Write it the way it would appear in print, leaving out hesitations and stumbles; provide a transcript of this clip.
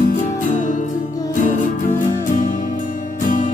Together, together, pray.